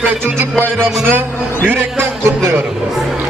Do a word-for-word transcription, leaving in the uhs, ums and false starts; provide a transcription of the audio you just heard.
Ve Çocuk Bayramı'nı yürekten kutluyorum.